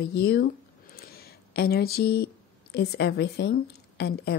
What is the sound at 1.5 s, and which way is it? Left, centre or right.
Speech, left.